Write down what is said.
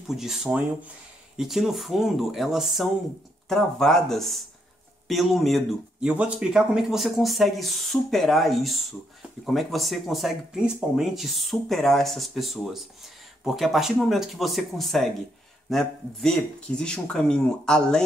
De sonho e que no fundo elas são travadas pelo medo. E eu vou te explicar como é que você consegue superar isso e como é que você consegue principalmente superar essas pessoas. Porque a partir do momento que você consegue, né, ver que existe um caminho além